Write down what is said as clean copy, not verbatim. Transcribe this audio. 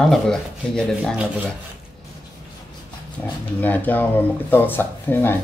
Là vừa, cho gia đình ăn là vừa. Mình cho vào một cái tô sạch thế này.